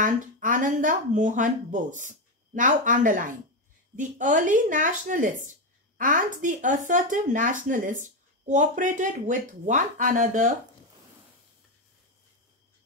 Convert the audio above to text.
And Ananda Mohan Bose. Now underline. The early nationalist and the assertive nationalist cooperated with one another.